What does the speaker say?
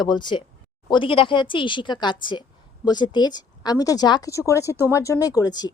বলছে। ওদিকে দেখা যাচ্ছে ঈশিকা কাঁদছে, বলছে তেজ আমি তো যা কিছু করেছি তোমার জন্যই করেছি।